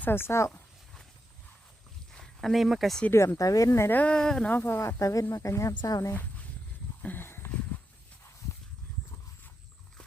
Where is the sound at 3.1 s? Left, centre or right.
Left.